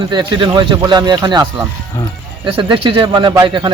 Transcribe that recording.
Accident হয়েছে বলে আমি এখানে আসলাম। এসে দেখছি যে মানে বাইক এখানে।